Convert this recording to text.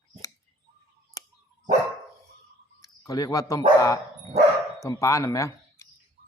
เขาเรียกว่าต้มปลา ต้มปลาน่ะไหม